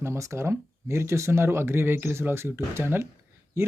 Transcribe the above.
నమస్కారం. మీరు చూస్తున్నారు Agri Vehicles Vlogs YouTube channel. ఈ